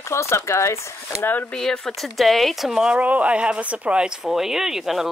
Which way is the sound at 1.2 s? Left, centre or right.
Left.